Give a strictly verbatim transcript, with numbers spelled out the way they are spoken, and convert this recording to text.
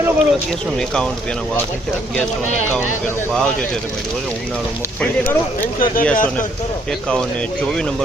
અગિયારસો ને એકાવન રૂપિયાનો ભાવ છે. અગિયારસો ને એકાવન રૂપિયાનો ભાવ છે. તમે જુઓ છો, ઉનાળો મગફળી અગિયારસો ને એકાવન ને ચોવીસ નંબર.